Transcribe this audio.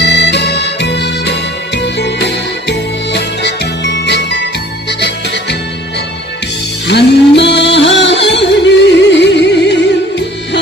한마는.